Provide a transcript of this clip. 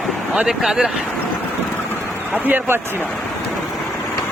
আমাদের কাজের হাতিয়ার পাচ্ছি না।